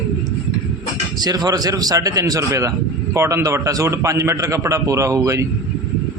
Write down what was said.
صرف اور صرف 350 روپے دا کاٹن دوپٹہ سوٹ، 5 میٹر کپڑا پورا ہوؤ گا جی۔